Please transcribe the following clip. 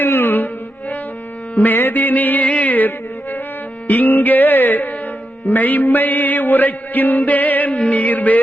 மேதினீர் இங்கே மெய்மை உரைக்கின்றேன் நீர்.